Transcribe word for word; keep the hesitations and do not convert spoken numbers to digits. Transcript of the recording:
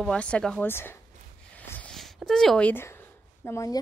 A Segahoz. Hát ez jó id. Nem mondja.